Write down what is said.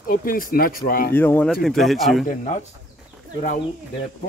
Opens natural You don't want that thing to hit you. The nuts so that the